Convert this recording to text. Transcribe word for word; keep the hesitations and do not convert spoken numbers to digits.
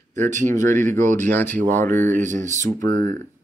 Their team's ready to go. Deontay Wilder is in super